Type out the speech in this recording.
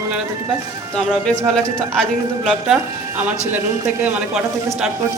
তো কৃপায় তো আমরা বেশ ভালো আছি। তো আজকে কিন্তু ব্লগটা আমার ছেলের রুম থেকে, মানে কোয়ার্টার থেকে স্টার্ট করছি।